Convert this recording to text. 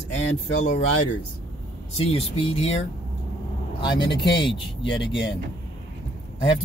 And fellow riders, Senior Speed here. I'm in a cage yet again. I have to